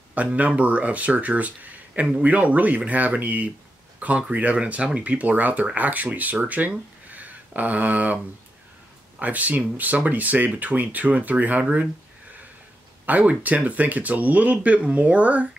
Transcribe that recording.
A number of searchers, and we don't really even have any concrete evidence how many people are out there actually searching. I've seen somebody say between 200 and 300. I would tend to think it's a little bit more.